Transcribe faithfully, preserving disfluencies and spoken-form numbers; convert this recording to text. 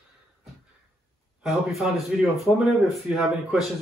I hope you found this video informative. If you have any questions